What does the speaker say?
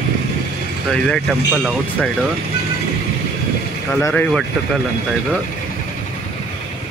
So ಇದೇ temple out side, ಕಲರೈ ವಟ್ಟುಕಲ್ ಅಂತ ಇದು.